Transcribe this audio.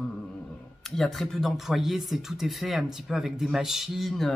Il y a très peu d'employés, c'est tout est fait un petit peu avec des machines.